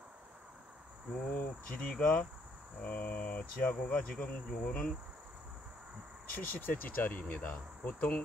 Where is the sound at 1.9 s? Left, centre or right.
Left.